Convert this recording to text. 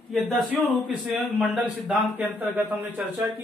ये दसियों रूप इस मंडल सिद्धांत के अंतर्गत हमने चर्चा की।